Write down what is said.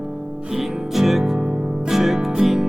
İn çık çık in.